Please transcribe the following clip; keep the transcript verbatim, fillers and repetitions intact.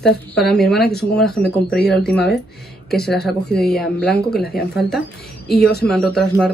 Estas para mi hermana, que son como las que me compré yo la última vez, que se las ha cogido ella en blanco, que le hacían falta. Y yo se me han roto las marrones.